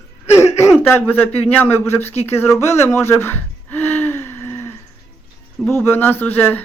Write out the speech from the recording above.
Так би за півдня ми б вже б скільки зробили, може б був би у нас вже.